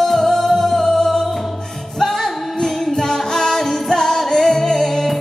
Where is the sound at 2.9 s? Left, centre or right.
Centre.